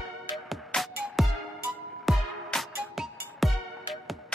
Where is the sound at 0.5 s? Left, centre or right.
Centre.